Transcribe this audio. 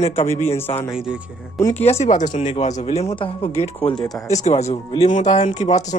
कभी भी इंसान नहीं देखे हैं। उनकी ऐसी बातें सुनने के बाद जो विलियम होता है वो गेट खोल देता है। इसके बाद जो विलियम होता है उनकी बातें।